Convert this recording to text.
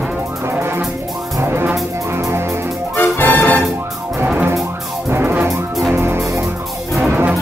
(no speech)